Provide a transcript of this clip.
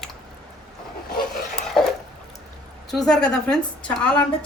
చూసారు కదా ఫ్రెండ్స్, చాలా అంటే